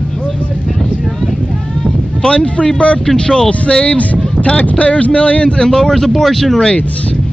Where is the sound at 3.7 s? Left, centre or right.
Left.